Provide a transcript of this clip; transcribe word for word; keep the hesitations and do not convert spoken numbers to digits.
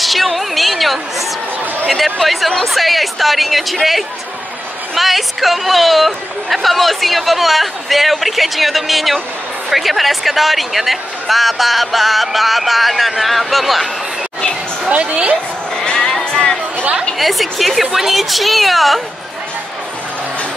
Assistiu um Minions e depois eu não sei a historinha direito, mas como é famosinho, vamos lá ver o brinquedinho do Minion, porque parece que é daorinha, né? Ba, ba, ba, ba, ba, naná, vamos lá. Esse aqui que bonitinho, ó.